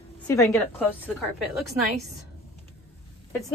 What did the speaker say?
See if I can get up close to the carpet. It looks nice. It's